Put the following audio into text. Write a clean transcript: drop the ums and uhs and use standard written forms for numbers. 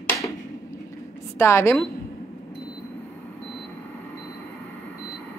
Ставим.